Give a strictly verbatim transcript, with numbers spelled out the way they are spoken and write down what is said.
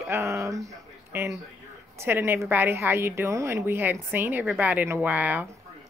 Um, and telling everybody how you doing. We hadn't seen everybody in a while.